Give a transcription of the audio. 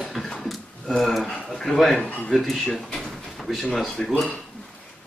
Открываем 2018 год.